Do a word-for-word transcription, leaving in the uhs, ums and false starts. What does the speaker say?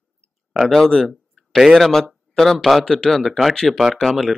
அதாவது பெயரை மாத்திரம் பார்த்துட்டு அந்த காட்சியை பார்க்காமல்.